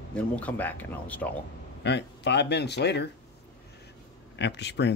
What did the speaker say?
Then we'll come back and I'll install them. All right, 5 minutes later, after spraying